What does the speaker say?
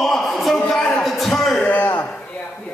So God had to turn.